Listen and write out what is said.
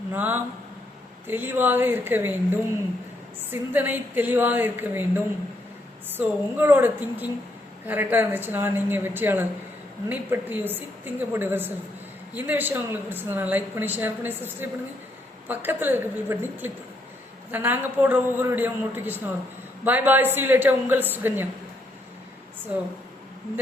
நாம் தெளிவாக இருக்க வேண்டும், சிந்தனை தெளிவாக இருக்க வேண்டும். ஸோ உங்களோட திங்கிங் கரெக்டாக இருந்துச்சுன்னா நீங்கள் வெற்றியாளர். உன்னை பற்றி யோசி, think about yourself. இந்த விஷயம் உங்களுக்கு பிடிச்சிருந்தா லைக் பண்ணி, ஷேர் பண்ணி, சப்ஸ்கிரைப் பண்ணுங்கள். பக்கத்தில் இருக்க பெல் பட்டனையும் கிளிக் பண்ணுங்கள். அதான் நாங்கள் போடுற ஒவ்வொரு வீடியோ நோட்டிஃபிகேஷன் வரும். Bye bye, see later. உங்கள் சுகன்யா. ஸோ.